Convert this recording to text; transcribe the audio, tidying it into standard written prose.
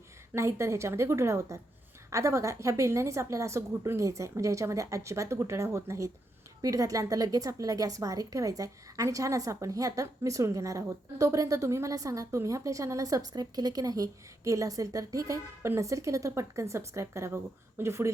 नाहीतर ह्याच्यामध्ये गुठळ्या होतात. आता बघा, ह्या बेलण्यानेच आपल्याला असं घोटून घ्यायचं आहे, म्हणजे ह्याच्यामध्ये अजिबात गुठळ्या होत नाहीत. पीठ घातल्यानंतर लगेच आपल्याला गॅस बारीक ठेवायचा आहे आणि छान असं आपण हे आता मिसळून घेणार आहोत. तोपर्यंत तुम्ही मला सांगा, तुम्ही आपल्या चॅनलला सबस्क्राईब केलं की नाही? केलं असेल तर ठीक आहे, पण नसेल केलं तर पटकन सबस्क्राईब करा बघू, म्हणजे पुढील.